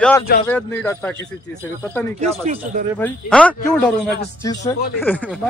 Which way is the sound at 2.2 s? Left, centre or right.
Right.